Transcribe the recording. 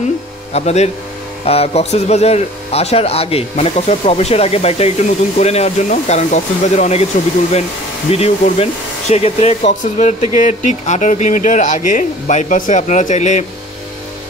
আপনাদের কক্সবাজার আসার আগে, মানে কক্সবাজার প্রবেশের আগে বাইকটা একটু নতুন করে নেওয়ার জন্য, কারণ কক্সবাজারে অনেকে ছবি তুলবেন, ভিডিও করবেন, সেক্ষেত্রে কক্সবাজার থেকে ঠিক 18 কিলোমিটার আগে বাইপাসে আপনারা চাইলে।